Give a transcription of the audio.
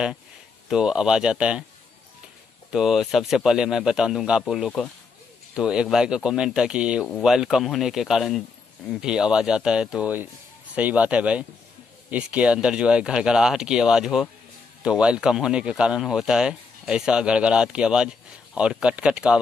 है तो आवाज़ आता है। तो सबसे पहले मैं बता दूंगा आप लोगों को। तो एक भाई का कमेंट था कि ऑयल कम होने के कारण भी आवाज़ आता है, तो सही बात है भाई। इसके अंदर जो है घरघराहट की आवाज़ हो तो ऑयल कम होने के कारण होता है ऐसा घरघराहट की आवाज़, और कटकट का।